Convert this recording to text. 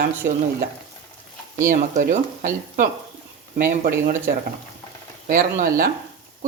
ആവശ്യമൊന്നുമില്ല. ഇനി നമുക്കൊരു അല്പം മേമ്പൊടിയും കൂടെ ചേർക്കണം. വേറൊന്നുമല്ല.